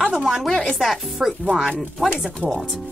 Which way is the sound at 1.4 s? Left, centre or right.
Right.